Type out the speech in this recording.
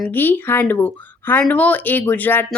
વાનગી હાંડવો. હાંડવો એ ગુજરાતનો.